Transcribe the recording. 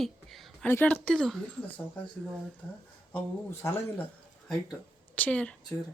ಅಳಗಾಡ್ತಿದ್ದು. ಇಲ್ಲ, ಸಾವಕಾಶ ಇದು ಆಗುತ್ತಾ, ಅವು ಸಾಲಂಗಿಲ್ಲ height. Chair. Chair.